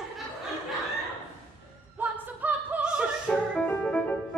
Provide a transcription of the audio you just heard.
Want some popcorn? Sure.